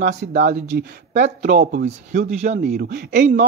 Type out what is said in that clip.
Na cidade de Petrópolis, Rio de Janeiro. Em